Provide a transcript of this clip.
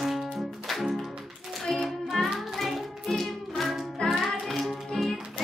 Ми маленькі мандаринки.